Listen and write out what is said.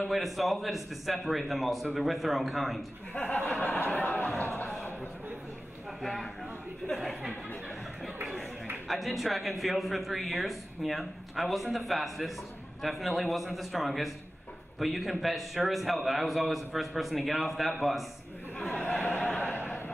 Way to solve it is to separate them all so they're with their own kind. I did track and field for 3 years, yeah. I wasn't the fastest, definitely wasn't the strongest, but you can bet sure as hell that I was always the first person to get off that bus.